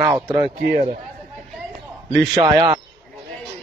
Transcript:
Tranqueira. Lixaiada.